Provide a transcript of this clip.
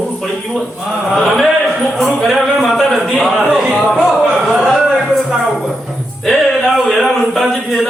પડી ગયું હોય. રમેશ, હું પૂરું કર્યા વગર માતા નથી. એ દાડો વેલા લૂંટાજી.